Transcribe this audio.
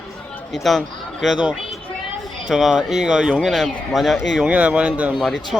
일단 그래도 제가 이거 용인에 만약 이 용인 에버랜드 말이.